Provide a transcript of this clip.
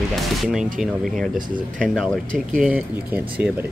We got ticket 19 over here. This is a $10 ticket. You can't see it, but it